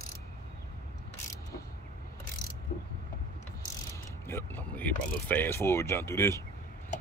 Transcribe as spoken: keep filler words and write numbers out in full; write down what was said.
Yep, I'm gonna hit my little fast forward jump through this.